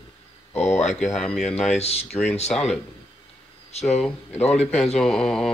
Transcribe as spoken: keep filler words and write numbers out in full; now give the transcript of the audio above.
Or I could have me a nice green salad. So it all depends on, on,